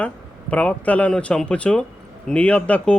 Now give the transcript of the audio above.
ప్రవక్తలను చంపుచు నీ యొద్దకు.